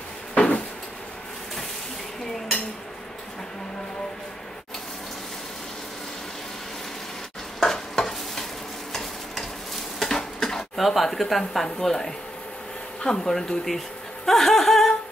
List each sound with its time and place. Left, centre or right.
0.3 s cupboard open or close: left
7.6 s stir: centre
9.9 s a sound: centre
13.0 s speech: centre